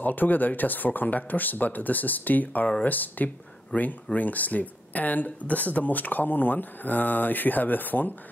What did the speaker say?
Altogether it has four conductors, but this is TRRS, tip, ring, ring, sleeve. And this is the most common one if you have a phone.